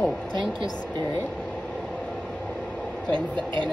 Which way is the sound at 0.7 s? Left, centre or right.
Centre.